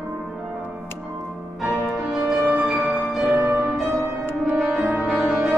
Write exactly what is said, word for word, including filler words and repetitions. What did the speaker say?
(no speech)